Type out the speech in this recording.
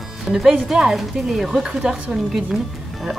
Ne pas hésiter à ajouter les recruteurs sur LinkedIn.